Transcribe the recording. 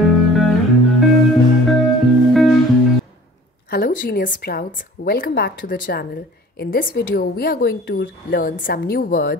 Hello Genius Sprouts, welcome back to the channel. In this video, we are going to learn some new words.